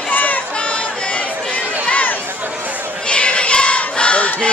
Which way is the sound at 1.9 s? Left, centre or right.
Left.